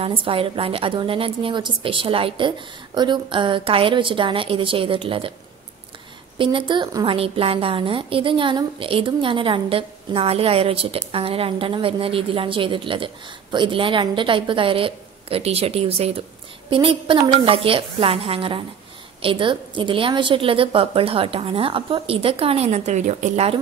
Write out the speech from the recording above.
Spider plant. അതുകൊണ്ട് തന്നെ അത് ഞാൻ കുറച്ച് സ്പെഷ്യലായിട്ട് ഒരു കയർ വെച്ചിട്ടാണ് ഇത് ചെയ്തിട്ടുള്ളത്. പിന്നത്തെ മണി പ്ലാന്റ് ആണ്. ഇതും ഞാൻ 2-4 കയർ വെച്ചിട്ട് അങ്ങനെ രണ്ടെണ്ണം വരുന്ന രീതിയിലാണ് ചെയ്തിട്ടുള്ളത്. അപ്പോൾ ഇതിൽ ഞാൻ 2 ടൈപ്പ് കയർ T shirt use ചെയ്തു. പിന്നെ ഇപ്പം നമ്മൾ ഉണ്ടാക്കിയ പ്ലാന്റ് ഹാങ്ങറാണ് ഇത്. ഇതിൽ ഞാൻ വെച്ചിട്ടുള്ളത് പേർപ്പിൾ ഹേർട്ടാണ്. അപ്പോൾ ഇതൊക്കെയാണ് ഇന്നത്തെ വീഡിയോ. എല്ലാവരും.